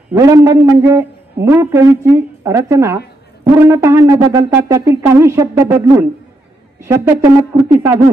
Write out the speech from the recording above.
विडंबन म्हणजे मूळ कवीची रचना पूर्णतः न बदलता त्यातील काही शब्द बदलून शब्द चमत्कृती साधून.